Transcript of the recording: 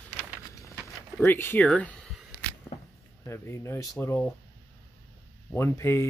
Right here, I have a nice little one-page.